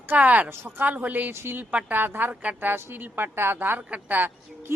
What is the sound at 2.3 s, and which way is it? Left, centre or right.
Speech, right.